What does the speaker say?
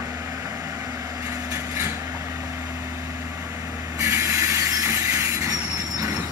(no speech)